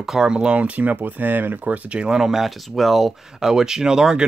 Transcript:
Karl Malone team up with him, and of course the Jay Leno match as well, which, you know, there aren't going